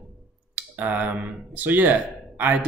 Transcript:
So yeah, I